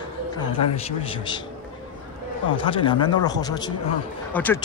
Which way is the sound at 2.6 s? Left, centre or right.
Centre.